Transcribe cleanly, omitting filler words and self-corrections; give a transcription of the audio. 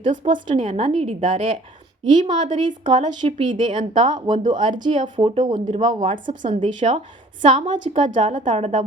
ಸ್ಪಷ್ಟನೆಯನ್ನ ನೀಡಿದ್ದಾರೆ. ಈ ಮಾದರಿ ಸ್ಕಾಲರ್ಶಿಪ್ ಇದೆ ಅಂತ ಒಂದು ಅರ್ಜಿಯ ಫೋಟೋ ಹೊಂದಿರುವ ವಾಟ್ಸಪ್ ಸಂದೇಶ ಸಾಮಾಜಿಕ ಜಾಲತಾಣದ.